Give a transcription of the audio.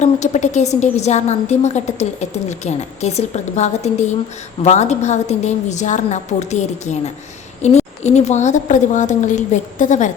ആക്രമിക്കപ്പെട്ട കേസിന്റെ വിചാരണ അന്തിമഘട്ടത്തിൽ എത്തി നിൽക്കുകയാണ്. കേസിൽ പ്രതിഭാഗത്തിന്റെയും വാദിഭാഗത്തിന്റെയും വിചാരണ പൂർത്തീകരിക്കുകയാണ്. ഇനി വാദപ്രതിവാദങ്ങളിൽ വ്യക്തത.